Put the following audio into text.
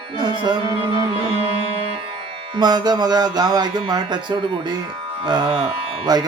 Some മക മക ഗാ വായിക്കും. മ ടച്ചോട് കൂടി വായിക്കാൻ.